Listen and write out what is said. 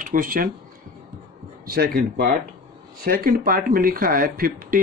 Question second part में लिखा है 50।